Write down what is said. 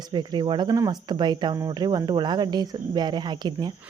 ಬೇಕ್ರಿ. ಒಳಗನ ಮಸ್ತ್ ಬೈತಾವೆ ನೋಡ್ರಿ. ಒಂದು ಉಳ್ಳಾಗಡ್ಡಿ ಬೇರೆ ಹಾಕಿದ್ನೆ.